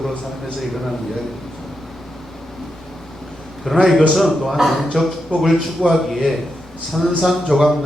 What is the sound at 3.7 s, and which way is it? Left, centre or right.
Speech, centre.